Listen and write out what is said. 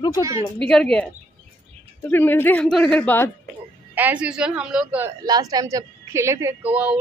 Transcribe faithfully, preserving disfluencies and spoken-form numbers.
रुको तुम लोग, बिगड़ गया है। तो फिर मिलते हैं हम थोड़ी देर बाद। एज यूजुअल हम लोग लास्ट टाइम जब खेले थे कौवा।